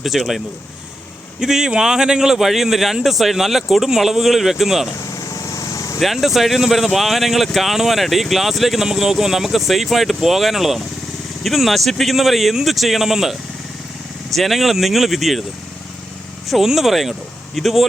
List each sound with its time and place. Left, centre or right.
0.0 s speech: centre
5.3 s vehicle: left
6.0 s speech: centre
14.3 s speech: centre
16.5 s speech: centre